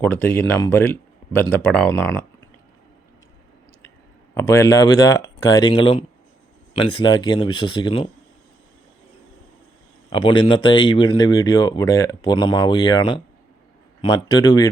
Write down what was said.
കൊടുത്തിരിക്കുന്ന നമ്പറിൽ ബന്ധപ്പെടാവുന്നതാണ്. അപ്പോൾ എല്ലാവിധ കാര്യങ്ങളും മനസ്സിലാക്കിയെന്ന് വിശ്വസിക്കുന്നു. അപ്പോൾ ഇന്നത്തെ ഈ വീടിന്റെ വീഡിയോ ഇവിടെ പൂർണ്ണമാവുകയാണ്. മറ്റൊരു വീട്.